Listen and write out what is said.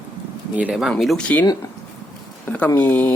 มีอะไรบ้าง มีลูกชิ้น แล้วก็มี